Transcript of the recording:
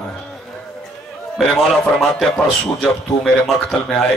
मेरे मौला फरमाते हैं परसों जब तू मेरे मख्तल में आए।